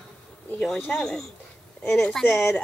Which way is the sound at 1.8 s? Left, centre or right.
Left.